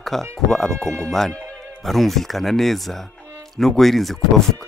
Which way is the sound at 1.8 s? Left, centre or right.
Centre.